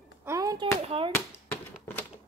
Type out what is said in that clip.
I don't throw it hard.